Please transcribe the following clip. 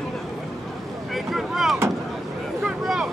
Hey, good road. Good road.